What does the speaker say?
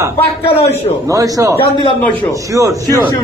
পাক্কা 900। 900। জান দিলাম 900। Sure, sure.